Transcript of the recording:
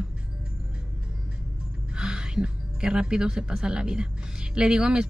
Ay, no, qué rápido se pasa la vida. Le digo a mi